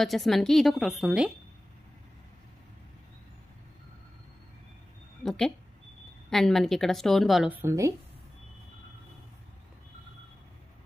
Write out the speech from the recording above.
వచ్చేసి మనకి ఇది ఒకటి వస్తుంది. ఓకే, అండ్ మనకి ఇక్కడ స్టోన్ బాల్ వస్తుంది.